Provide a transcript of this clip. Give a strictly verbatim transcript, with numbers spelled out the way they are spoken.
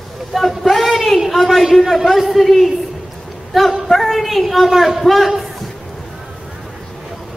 The burning of our universities, the burning of our books.